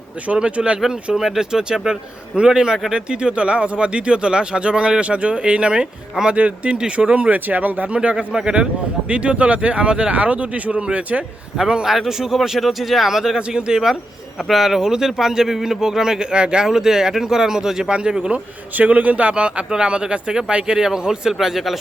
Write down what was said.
শোরুমে চলে আসবেন। শোরুম অ্যাড্রেসটা হচ্ছে আপনার নুরানি মার্কেটের তৃতীয় তলা অথবা দ্বিতীয় তলা, সাজো বাঙালির সাজো এই নামে আমাদের তিনটি শোরুম রয়েছে এবং ধানমন্ডি আকাশ মার্কেটের দ্বিতীয় তলাতে আমাদের আরও দুটি শোরুম রয়েছে। এবং আরেকটা সুখবর সেটা হচ্ছে যে আমাদের কাছে কিন্তু এবার আপনার হলুদের পাঞ্জাবি বিভিন্ন প্রোগ্রামে গায়ে হলুদে অ্যাটেন্ড করার মতো যে পাঞ্জাবিগুলো, সেগুলো কিন্তু আপনারা আমাদের কাছ থেকে পাইকারি এবং হোলসেল প্রাইসে কালেকশন।